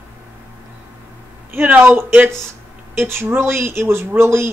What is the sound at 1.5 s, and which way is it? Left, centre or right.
A woman's voice, right.